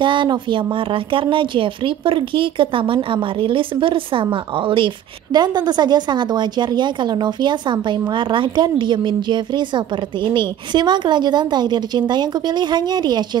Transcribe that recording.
Novia marah karena Jeffrey pergi ke Taman Amarilis bersama Olive. Dan tentu saja sangat wajar ya kalau Novia sampai marah dan diemin Jeffrey seperti ini. Simak kelanjutan Takdir Cinta yang Kupilih hanya di SCTV.